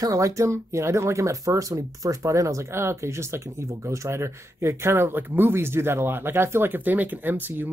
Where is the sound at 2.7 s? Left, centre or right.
Right.